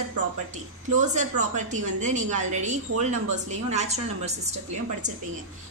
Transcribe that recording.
Property. Closure property வந்து நீங்கள் already whole நம்பர்ஸ்லேயும் natural number சிஸ்டத்துலேயும் படிச்சிருப்பீங்க.